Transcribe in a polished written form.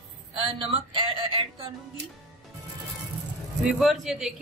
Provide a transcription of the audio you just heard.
नमक ऐड कर लूँगी। व्यूअर्स, ये देखें।